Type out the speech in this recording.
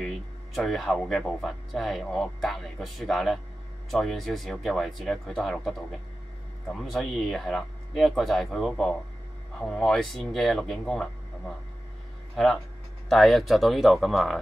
最後嘅部分，即係我隔離個書架咧，再遠少少嘅位置咧，佢都係錄得到嘅。咁所以係啦，呢一個就係佢嗰個紅外線嘅錄影功能咁啊，係啦，大約就到呢度咁啊。